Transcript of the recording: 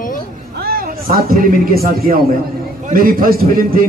7 film इनके साथ किया हूं मैं। मेरी फर्स्ट फिल्म थी।